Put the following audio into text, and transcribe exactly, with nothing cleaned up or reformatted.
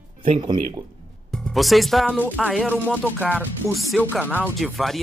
Vem comigo. Você está no Aeromotocar, o seu canal de variedade.